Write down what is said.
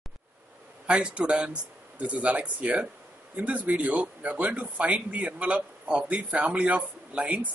Hi students, this is Alex here. In this video, we are going to find the envelope of the family of lines.